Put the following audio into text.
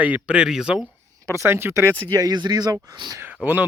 Я її прирізав, процентів 30 я її зрізав. Воно.